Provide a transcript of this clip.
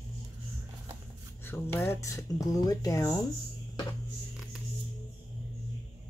So let's glue it down.